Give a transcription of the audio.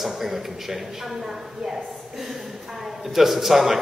Something that can change? I'm not, yes. It doesn't sound like